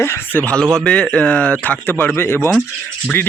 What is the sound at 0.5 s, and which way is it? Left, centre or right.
Speech, centre.